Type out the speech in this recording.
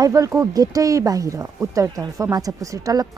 बाइबलको गेटै बाहिर उत्तरतर्फ माछापुच्छ्रे टलक्क।